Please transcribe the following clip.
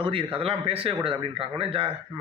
தகுதி இருக்குது, அதெல்லாம் பேசவே கூடாது அப்படின்றாங்க. உடனே.